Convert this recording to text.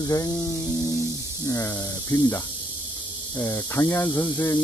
선생 빕니다. 강희안 선생.